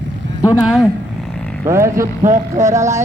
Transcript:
อยู่ไหน เบอร์ 16 เกิดอะไร